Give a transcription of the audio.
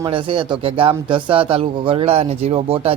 મળે છે તો કે ગામ ધસા, તાલુકો ગઢડા અને જિલ્લો બોટાદ.